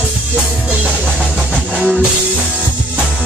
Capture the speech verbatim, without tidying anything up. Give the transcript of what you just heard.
(no speech)